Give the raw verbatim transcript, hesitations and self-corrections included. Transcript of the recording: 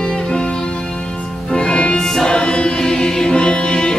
And suddenly with the